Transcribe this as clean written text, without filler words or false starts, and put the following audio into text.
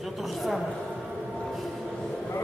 Все то же самое.